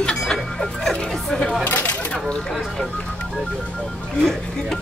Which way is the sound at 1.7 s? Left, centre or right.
Left.